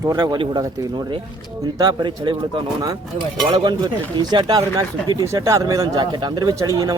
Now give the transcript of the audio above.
ಸ್ಟೋರ್ನಾಗ ಒಲಿ ಹುಡಾಕತ್ತೀವಿ ನೋಡ್ರಿ. ಇಂಥ ಪರಿ ಚಳಿ ಬೀಳ್ತಾವ ನೋನ. ಒಳಗೊಂದು ಟಿ ಶರ್ಟ್, ಅದ್ರ ಮ್ಯಾಗ ಸುಗ್ಗಿ ಟಿ ಶರ್ಟ್, ಅದ್ರ ಮೇಲೆ ಒಂದು ಜಾಕೆಟ್, ಅಂದ್ರೆ ಬಿ ಚಳಿ. ಏನ.